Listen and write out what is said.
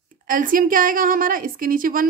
LCM क्या आएगा हमारा, इसके नीचे 1।